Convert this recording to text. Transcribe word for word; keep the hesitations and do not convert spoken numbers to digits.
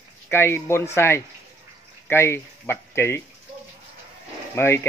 Cây bonsai, cây bạch chỉ. Mời.